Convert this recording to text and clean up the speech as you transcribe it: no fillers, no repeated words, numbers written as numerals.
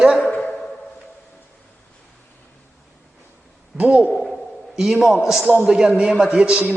Bu iymon, islom degan ne'mat yetishligini.